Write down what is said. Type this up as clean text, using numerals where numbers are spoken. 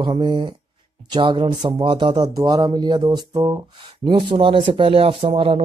हमें जागरण संवाददाता द्वारा मिली है। दोस्तों, न्यूज़ सुनाने से पहले आप हमारा।